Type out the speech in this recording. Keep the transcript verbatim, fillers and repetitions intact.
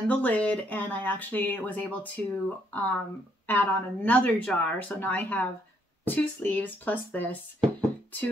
And the lid, and I actually was able to um, add on another jar. So now I have two sleeves plus this, two.